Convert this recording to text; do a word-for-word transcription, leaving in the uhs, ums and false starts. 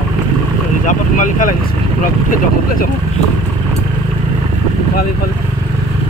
ৰিজাৰ্ভত সোমাই লেখা লাগিছে, পূৰা গোটেই জংঘলে জংঘল। ইফালে ইফালে।